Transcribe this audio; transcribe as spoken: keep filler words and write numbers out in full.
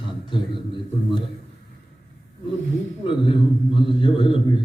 सांगता येणार नाही, पण मला मला भूक लागली हो, मला जेवायला मिळेल.